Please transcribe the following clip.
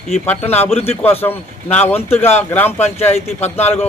ఈ పట్టణ అభివృద్ధి కోసం నా వంతుగా గ్రామ పంచాయతీ 14వ.